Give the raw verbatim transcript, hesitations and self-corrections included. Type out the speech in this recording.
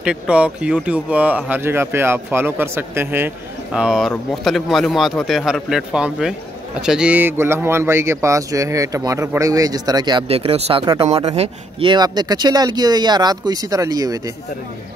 TikTok, YouTube, हर जगह पे आप फॉलो कर सकते हैं और मुख्तलिफ मालूमात होते हैं हर प्लेटफॉर्म पे। अच्छा जी, गुल रहमान भाई के पास जो है टमाटर पड़े हुए हैं, जिस तरह के आप देख रहे हो साकरा टमाटर हैं। ये आपने कच्चे लाल किए हुए या रात को इसी तरह लिए हुए थे? इसी तरह लिए।